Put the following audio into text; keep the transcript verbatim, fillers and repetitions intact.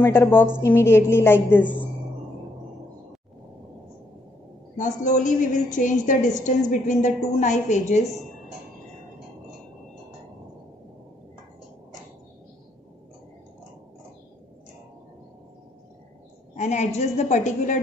Box immediately like this. Now slowly we will change the distance between the two knife edges and adjust the particular